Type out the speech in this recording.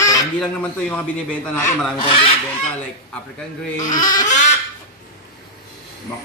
So, hindi lang naman to yung mga binibenta natin. Marami tayong binibenta like African Grey,